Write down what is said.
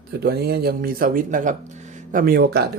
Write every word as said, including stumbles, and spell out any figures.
แต่ตัวนี้ยังมีสวิตช์นะครับ ถ้ามีโอกาส